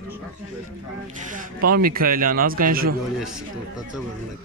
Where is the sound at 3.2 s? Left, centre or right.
Centre.